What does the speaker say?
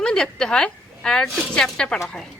দেখতে হয় আর একটু চ্যাপটা পাড়া হয়।